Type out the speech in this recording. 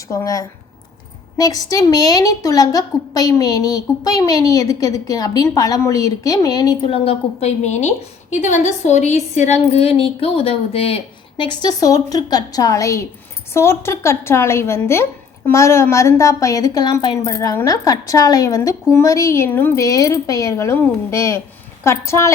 வச்சுக்கோங்க. நெக்ஸ்ட்டு மேனி துலங்க குப்பை மேனி. குப்பை மேனி எதுக்கு எதுக்கு அப்படின்னு பழமொழி இருக்குது. மேனி துலங்க குப்பை மேனி, இது வந்து சொறி சிரங்கு நீக்க உதவுது. நெக்ஸ்ட்டு சோற்று கற்றாழை. சோற்று கற்றாழை வந்து மருந்தா எதுக்கெல்லாம் பயன்படுறாங்கன்னா, கற்றாழையை வந்து குமரி என்னும் வேறு பெயர்களும் உண்டு. கற்றாழை.